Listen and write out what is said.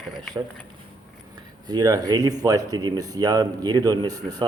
Arkadaşlar. Zira relief valve dediğimiz yağın geri dönmesini